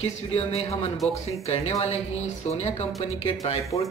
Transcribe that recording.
इस वीडियो में हम अनबॉक्सिंग करने वाले हैं सोनिया कंपनी के ट्राइपॉड।